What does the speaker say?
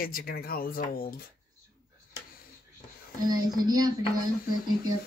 Kids are gonna call us old. And I said, yeah, but he got his birthday gift.